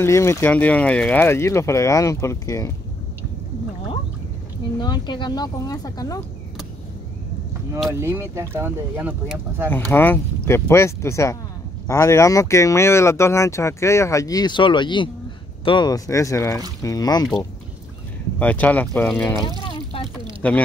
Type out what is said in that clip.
Límite donde iban a llegar, allí lo fregaron porque... No, y no el que ganó con esa ganó. No, el límite hasta donde ya no podían pasar. Ajá, después, o sea, digamos que en medio de las dos lanchas aquellas, allí, solo allí. Todos, ese era el mambo. Para echarlas para Damián. Damián.